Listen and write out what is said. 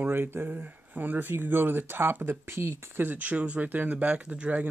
Right there. I wonder if you could go to the top of the peak, because it shows right there in the back of the Dragon.